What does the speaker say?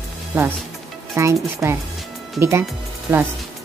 Plus sine square beta plus।